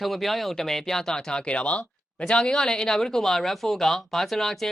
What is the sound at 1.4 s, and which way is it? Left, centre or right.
Speech, left.